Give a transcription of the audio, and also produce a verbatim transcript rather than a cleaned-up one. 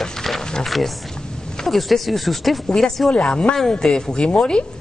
Así es. Creo que usted, si usted hubiera sido la amante de Fujimori,